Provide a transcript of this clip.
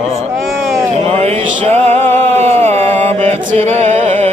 כמו אישה בצירי.